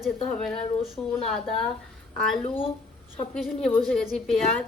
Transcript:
যেতে হবে না, রসুন আদা আলু সবকিছু নিয়ে বসে গেছি, পেঁয়াজ।